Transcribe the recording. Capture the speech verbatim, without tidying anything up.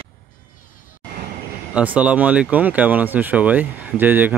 আসসালামু আলাইকুম, কেমন আছেন সবাই? যে যেখানে।